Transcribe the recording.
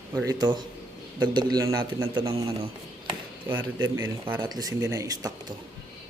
Or ito, dagdag lang natin ng to ng 200 ml para at least hindi na i-stock to.